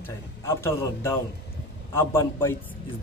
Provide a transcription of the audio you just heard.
Time. Uptown Road Down. Urban Bites is.